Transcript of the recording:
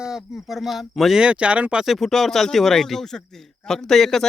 प्रमाण. म्हणजे हे 4 आणि 5 फुटावर चालते व्हरायटी. जाऊ शकते. फक्त एकच.